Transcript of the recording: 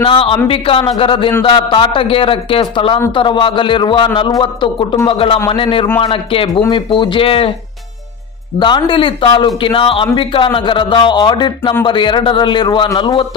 ಅಂಬಿಕಾನಗರದಿಂದ ತಾಟಗೇರಕ್ಕೆ ಸ್ಥಳಾಂತರವಾಗಲಿರುವ 40 ಕುಟುಂಬಗಳ ಮನೆ ನಿರ್ಮಾಣಕ್ಕೆ ಭೂಮಿ ಪೂಜೆ. ದಾಂಡೇಲಿ ತಾಲೂಕಿನ ಅಂಬಿಕಾನಗರದ ಆಡಿಟ್ ನಂಬರ್ 2ರಲ್ಲಿರುವ 40.